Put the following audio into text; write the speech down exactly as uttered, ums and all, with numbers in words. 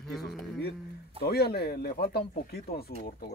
Quiso escribir. Todavía le, le falta un poquito en su ortografía.